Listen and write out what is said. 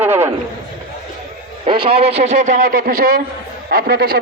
যাবেন। এই সমাবেশ শেষে জামাত অফিসে আপনাদের সাথে।